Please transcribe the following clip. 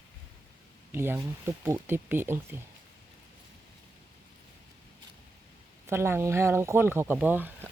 เหลียงตุปุติปิจั่งซี้ ฝรั่งห่าลางคนเขาก็บ่